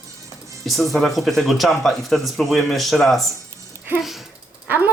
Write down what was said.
I sobie zaraz kupię tego jumpa i wtedy spróbujemy jeszcze raz. A.